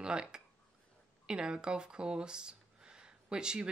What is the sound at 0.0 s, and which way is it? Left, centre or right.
Speech, right.